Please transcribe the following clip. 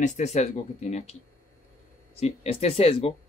Este sesgo que tiene aquí. ¿Sí? Este sesgo